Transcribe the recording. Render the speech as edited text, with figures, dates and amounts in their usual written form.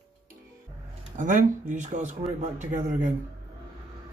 And then you just got to screw it back together again.